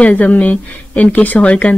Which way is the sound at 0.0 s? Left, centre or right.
Left.